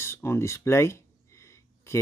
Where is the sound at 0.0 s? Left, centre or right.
Left.